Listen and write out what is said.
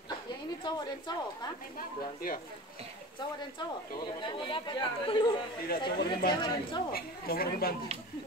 Yang ini cowok dan cowok, kan? Iya. Cowok dan cowok. Cowok sama cowok. Tidak, cowok dan banci. Cewek dan cowok. Cowok dan banci.